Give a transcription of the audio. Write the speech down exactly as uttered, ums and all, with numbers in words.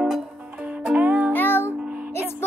L is